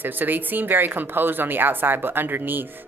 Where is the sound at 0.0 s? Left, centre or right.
Right.